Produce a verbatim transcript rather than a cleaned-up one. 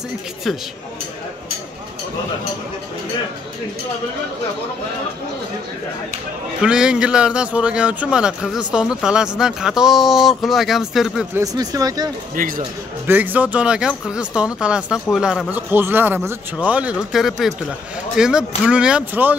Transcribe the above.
Ikki tish. Puli yengillardan so'ragan uchun mana Qirg'izistonni talasidan qator qilib akamiz terib beribdilar. Ismingiz kim aka? Bekzod. Bekzodjon akam Qirg'izistonni talasidan qo'ylarimizni, qo'zilarimizni chiroyli qilib terib beribdilar. Endi pulini ham chiroyli.